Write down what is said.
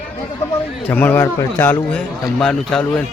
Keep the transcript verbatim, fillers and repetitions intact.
જમણવાર પર ચાલુ છે, જમવાનું ચાલુ છે.